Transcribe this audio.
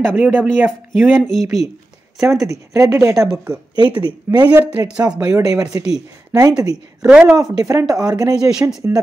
WWF, UNEP. సెవెంత్ది red data book. ఎయిత్ది major threats of biodiversity. నైన్త్ది role of different organisations in the